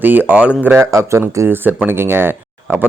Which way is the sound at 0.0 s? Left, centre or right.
Right.